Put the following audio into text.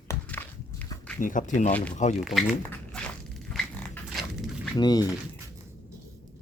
นี่ครับที่นอนของเขาอยู่ตรงนี้ นี่